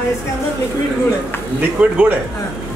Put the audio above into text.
इसके अंदर लिक्विड गुड़ है। लिक्विड गुड़ है। हाँ।